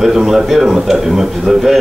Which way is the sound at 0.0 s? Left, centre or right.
Centre.